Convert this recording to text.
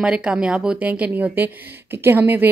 हमारे कामयाब होते हैं कि नहीं होते, क्योंकि हमें।